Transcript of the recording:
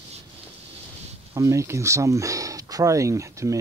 I'm making some, trying to make.